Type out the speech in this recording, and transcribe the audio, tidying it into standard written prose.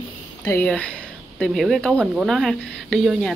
Thì tìm hiểu cái cấu hình của nó ha. Đi vô nhà.